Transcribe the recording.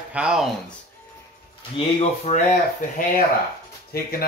Pounds. Diego Ferreira taking